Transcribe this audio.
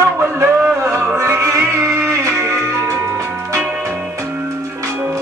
What love really is.